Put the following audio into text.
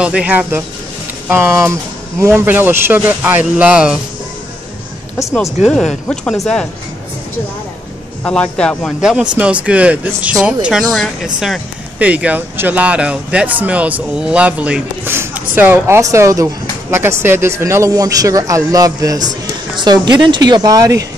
They have the warm vanilla sugar. I love. That smells good. Which one is that? Gelato. I like that one. That one smells good. This show, turn around and turn. There you go. Gelato. That smells lovely. So also, like I said, this vanilla warm sugar, I love this. So get into your body.